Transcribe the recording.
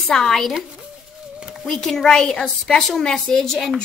Side, we can write a special message and